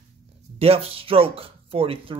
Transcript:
Deathstroke 43.